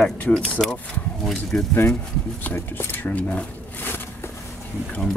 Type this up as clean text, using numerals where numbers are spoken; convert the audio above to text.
Back to itself, always a good thing. Oops, I just trimmed that cucumber.